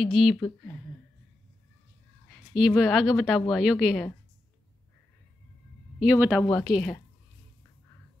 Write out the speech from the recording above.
Jeep. इब आगे बता बुआ, यो के है? यो बता बुआ, के है?